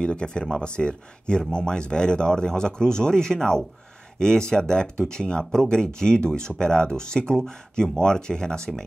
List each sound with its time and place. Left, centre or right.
0.0 s speech: centre